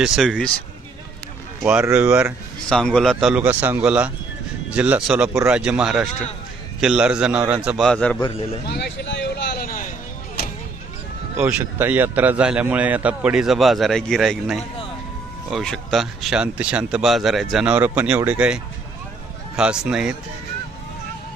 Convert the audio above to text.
26, वार रविवार, सांगोला, तालुका सांगोला, जिल्हा सोलापूर, राज्य महाराष्ट्र. खिल्लार जनावरांचा बाजार भरलेला आहे. पाहू शकता, यात्रा झाल्यामुळे आता पडीचा बाजार आहे, गिराईक नाही. पाहू शकता, शांत शांत बाजार आहे. जनावरं पण एवढे काही खास नाहीत.